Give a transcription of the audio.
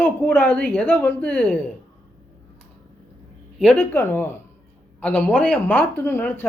கூடாது, எதை வந்து எடுக்கணும், அந்த முறையை மாற்றணும்னு நினச்சா.